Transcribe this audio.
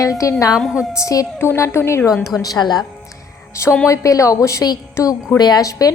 চ্যানেলটির নাম হচ্ছে টুনাটুনির রন্ধনশালা। সময় পেলে অবশ্যই একটু ঘুরে আসবেন।